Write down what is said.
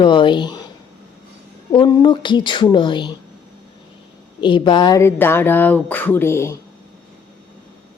নয়, অন্য কিছু নয়, এবার দাঁড়াও ঘুরে।